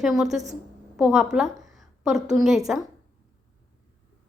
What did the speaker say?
फ्लेमवरतीच पोहा आपला परतून घ्यायचा.